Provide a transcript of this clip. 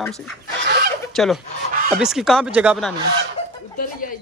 आराम से। चलो, अब इसकी कहाँ पे जगह बनानी है? उधर ही।